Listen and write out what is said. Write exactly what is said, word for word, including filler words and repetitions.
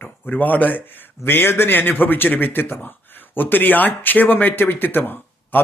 ഒരുപാട് വേദന അനുഭവിച്ചൊരു വ്യക്തിത്വമാണ്, ഒത്തിരി ആക്ഷേപമേറ്റ വ്യക്തിത്വമാണ്. ആ.